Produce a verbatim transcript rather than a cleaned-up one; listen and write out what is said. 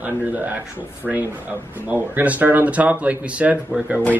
under the actual frame of the mower. We're gonna start on the top, like we said, work our way